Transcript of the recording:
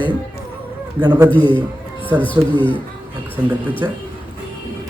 ഗണപതിയെയും സരസ്വതിയെയും ഒക്കെ സങ്കല്പിച്ച്.